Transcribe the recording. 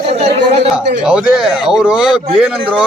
ಹೌದೇ, ಅವರು ಏನಂದ್ರು?